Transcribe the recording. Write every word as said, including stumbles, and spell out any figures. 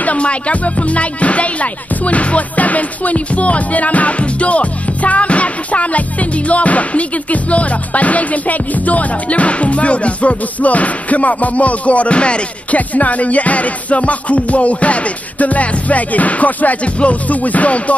The mic, I rip from night to daylight, twenty-four seven, twenty-four, then I'm out the door. Time after time like Cyndi Lauper, niggas get slaughtered by James and Peggy's daughter. Lyrical murder. Feel these verbal slugs, come out my mug automatic. Catch nine in your attic, son, my crew won't have it. The last faggot, cause tragic blows to his dome. Thought